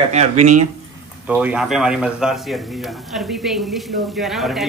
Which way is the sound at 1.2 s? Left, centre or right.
Centre.